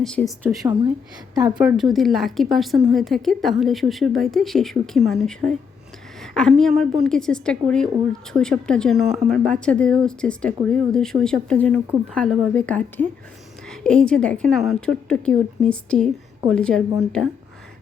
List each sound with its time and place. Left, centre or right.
0.0 s a woman's voice: centre
0.6 s speech: right
1.5 s a woman's voice: centre